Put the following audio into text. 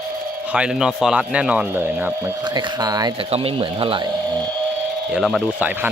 ไทแรนโนซอรัสแน่นอนเลยนะครับ มันก็คล้ายๆ แต่ก็ไม่เหมือนเท่าไหร่ เดี๋ยวเรามาดูสายพันธุ์